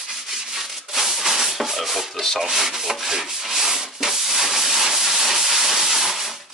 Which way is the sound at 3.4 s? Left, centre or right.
Centre.